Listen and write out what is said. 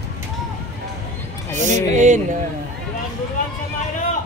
अरे।